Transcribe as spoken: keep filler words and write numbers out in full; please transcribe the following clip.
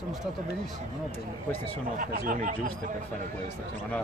Sono stato benissimo, no? Bene. Queste sono occasioni giuste per fare questo. Insomma,